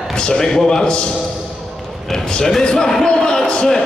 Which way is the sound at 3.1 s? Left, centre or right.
Centre.